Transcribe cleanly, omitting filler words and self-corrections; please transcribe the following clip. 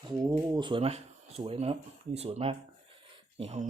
โอ้โหสวยไหมสวยนะครับนี่สวยมาก นี่ห้อง